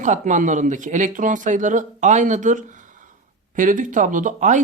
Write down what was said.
Katmanlarındaki elektron sayıları aynıdır. Periyodik tabloda aynı.